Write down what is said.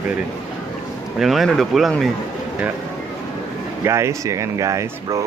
Ferry. Yang lain udah pulang nih, ya. Guys, ya kan guys, bro.